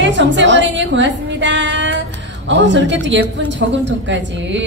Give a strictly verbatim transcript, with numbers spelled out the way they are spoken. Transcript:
네, 정세영 어린이 고맙습니다. 어, 저렇게 또 예쁜 저금통까지.